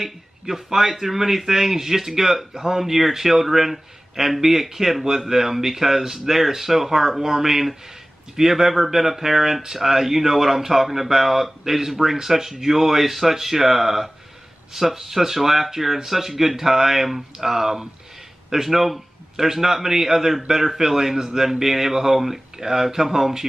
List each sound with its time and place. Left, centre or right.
0.0 s speech: centre
2.5 s speech: right
2.8 s speech: centre